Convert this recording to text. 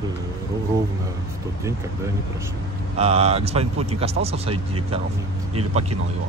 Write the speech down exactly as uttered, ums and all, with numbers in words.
Ровно в тот день, когда они прошли. А господин Плутник остался в совете директоров? Нет. Или покинул его?